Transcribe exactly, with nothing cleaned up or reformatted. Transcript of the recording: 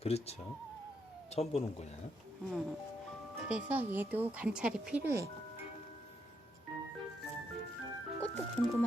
그렇죠. 처음 보는 거야. 음. 그래서 얘도 관찰이 필요해. 꽃도 궁금하.